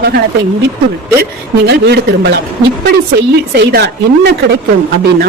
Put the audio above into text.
ஆவாகனத்தை முடித்துவிட்டு நீங்கள் வீடு திரும்பலாம். இப்படி செய்தால் என்ன கிடைக்கும் அப்படின்னா,